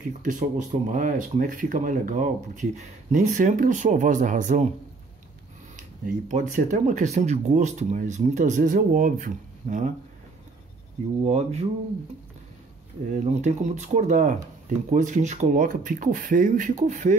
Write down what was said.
Que o pessoal gostou mais, como é que fica mais legal, porque nem sempre eu sou a voz da razão. E pode ser até uma questão de gosto, mas muitas vezes é o óbvio, né? E o óbvio não tem como discordar. Tem coisas que a gente coloca, ficou feio e ficou feio.